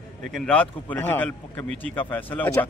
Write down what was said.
लेकिन रात को पॉलिटिकल कमेटी का फैसला हुआ।